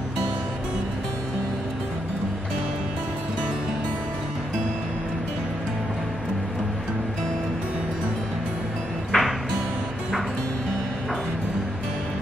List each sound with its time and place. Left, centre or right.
9.1 s music: left